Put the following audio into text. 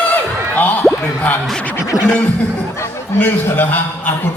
อ๋อ1,000หนึ่งหนึ่งเหรอฮะอ่ะคุณ